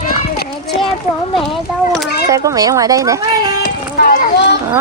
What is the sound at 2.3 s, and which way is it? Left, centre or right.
Speech, centre.